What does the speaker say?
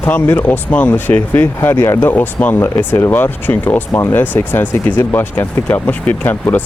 Tam bir Osmanlı şehri, her yerde Osmanlı eseri var. Çünkü Osmanlı'ya 88 yıl başkentlik yapmış bir kent burası.